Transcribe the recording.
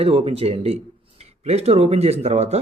Open చేయండి. Play store open చేసిన తర్వాత.